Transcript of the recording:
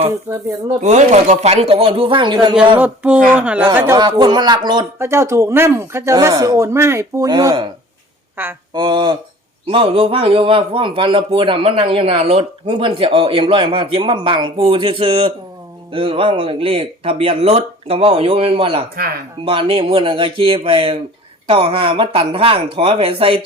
ถืกทะเบียนรถ เอ้ย ข้อยก็ฝันก็เว้าสู่ฟังอยู่ ทะเบียนรถปู่หั่นล่ะ เขาเจ้า ว่าคนมาลักรถ เขาเจ้าถูกนำ เขาเจ้าเลยสิโอนมาให้ปู่อยู่ ค่ะ เออ เว้าสู่ฟังอยู่ว่าความฝันว่าปู่ดำมานั่งอยู่หน้ารถ เพิ่นสิเอาเอ็มร้อยมาสิมาบังปู่ซื่อๆ เออ ว่างเลขทะเบียนรถก็เว้าอยู่แม่นบ่ล่ะ ค่ะ บ้านนี้มื้อนั้นก็ขี่ไป 95 มาตันทาง ถอยไปใส่